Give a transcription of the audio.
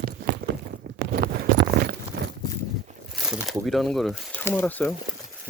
저도 고비라는 거를 처음 알았어요.